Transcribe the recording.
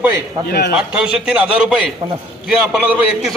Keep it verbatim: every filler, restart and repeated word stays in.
रुपये, अठ्ठावीसशे, तीन हजार रुपये, तीन पन्नास रुपये, एकतीस.